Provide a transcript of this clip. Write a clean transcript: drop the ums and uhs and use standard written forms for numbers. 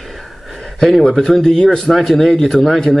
Anyway, between the years 1980 to 19